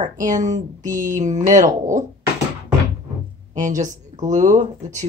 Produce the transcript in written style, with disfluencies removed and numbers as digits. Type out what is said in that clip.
In the middle, and just glue the two.